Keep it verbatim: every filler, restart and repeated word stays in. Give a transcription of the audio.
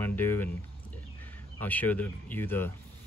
I'm gonna do, and I'll show the, you the